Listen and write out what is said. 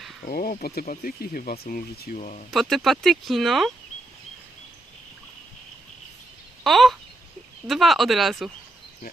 O, po te patyki chyba, co mu rzuciła. Po te patyki, no. O! Dwa od razu. Nie.